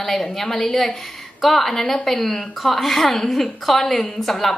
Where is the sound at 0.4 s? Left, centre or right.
Centre.